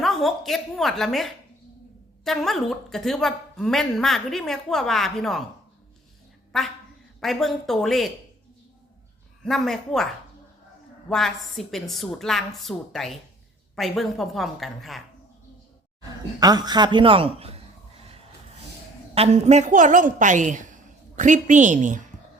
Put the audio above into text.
เนาะ6-7งวดละแม่ จังมาหลุดก็ถือว่าแม่นมากอยู่ที่แม่ครัวว่าพี่น้อง ไปเบิ่งตัวเลข นำแม่ครัว ว่าสิเป็นสูตรล่างสูตรใดไปเบิ่งพร้อมๆกันค่ะ เอาค่ะพี่น้อง อันแม่ครัวลงไป คลิปนี้นี่